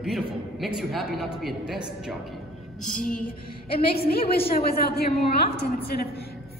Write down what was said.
Beautiful. Makes you happy not to be a desk jockey. Gee, it makes me wish I was out there more often instead of